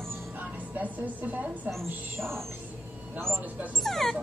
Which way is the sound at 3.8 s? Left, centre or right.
Centre.